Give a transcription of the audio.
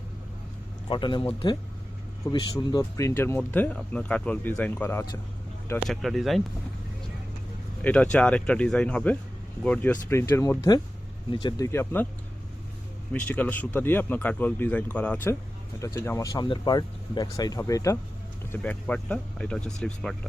কটনের মধ্যে খুবই সুন্দর প্রিন্টের মধ্যে আপনার কাটওয়ার্ক ডিজাইন করা আছে। এটা হচ্ছে একটা ডিজাইন, এটা হচ্ছে আরেকটা ডিজাইন হবে গর্জিয়াস প্রিন্টের মধ্যে। নিচের দিকে আপনার মিষ্টি কালার সুতা দিয়ে আপনার কাটওয়ার্ক ডিজাইন করা আছে। এটা হচ্ছে জামার সামনের part, back side হবে এটা। এটা হচ্ছে ব্যাক পার্টটা, আর এটা হচ্ছে স্লিভস পার্টটা।